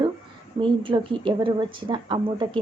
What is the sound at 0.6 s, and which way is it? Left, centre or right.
A woman's voice, right.